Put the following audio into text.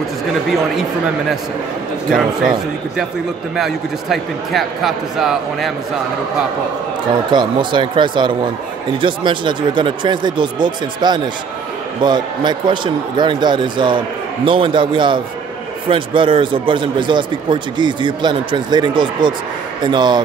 Which is going to be on Ephraim and Manasseh. You know what I'm saying? So you could definitely look them out. You could just type in Cap Katazah on Amazon. It'll pop up. Most High in Christ are the one. And you just mentioned that you were going to translate those books in Spanish. But my question regarding that is, knowing that we have French brothers or brothers in Brazil that speak Portuguese, do you plan on translating those books in